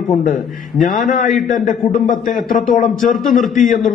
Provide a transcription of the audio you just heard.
കൊണ്ട് ഞാനായിട്ട് എന്റെ കുടുംബത്തെ എത്രത്തോളം ചേർത്ത് നിർത്തി എന്നുള്ള.